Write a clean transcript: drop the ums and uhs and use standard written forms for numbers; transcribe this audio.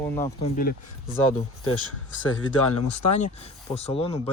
На автомобілі ззаду теж все в ідеальному стані. По салону.